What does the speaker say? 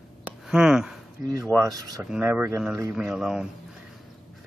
These wasps are never gonna leave me alone.